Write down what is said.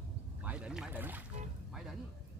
Mãi đỉnh, mãi đỉnh, mãi đỉnh.